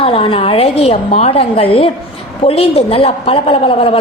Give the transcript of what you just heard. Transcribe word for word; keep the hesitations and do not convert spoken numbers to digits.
ஆன அழகிய மாடங்கள் பொலிந்து நல்லா பல பல பல பல.